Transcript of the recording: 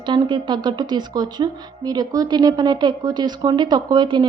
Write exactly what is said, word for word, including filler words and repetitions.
ఇష్టానికి తగ్గట్టు తీసుకోవచ్చు. మీరు ఎక్కువ తినే పని అయితే ఎక్కువ తీసుకోండి, తక్కువే తినే.